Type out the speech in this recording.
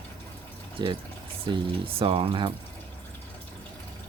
742 นะครับ